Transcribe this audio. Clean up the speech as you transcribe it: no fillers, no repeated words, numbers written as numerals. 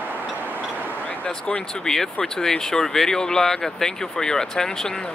That's going to be it for today's short video blog. Thank you for your attention.